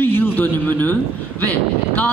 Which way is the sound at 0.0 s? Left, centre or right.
Left.